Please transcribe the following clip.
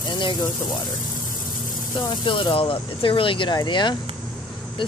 And there goes the water. So I fill it all up. It's a really good idea.